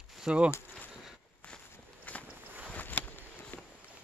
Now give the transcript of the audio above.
So.